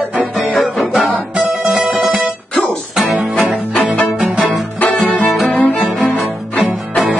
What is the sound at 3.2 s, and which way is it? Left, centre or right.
Music, centre.